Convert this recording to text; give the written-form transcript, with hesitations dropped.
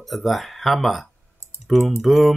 The hammer. Boom, boom.